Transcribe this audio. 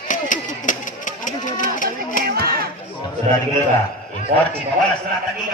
Sudah digulirkan. Impor bola selatan.